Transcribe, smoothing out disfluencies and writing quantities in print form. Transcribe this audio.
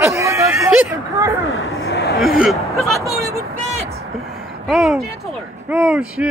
Because I thought it would fit. Oh. Gentler. Oh shit.